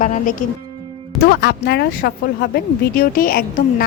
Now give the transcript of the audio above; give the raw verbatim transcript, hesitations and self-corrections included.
বানালে কিন্তু আপনারাও সফল হবেন। ভিডিওটি একদম না।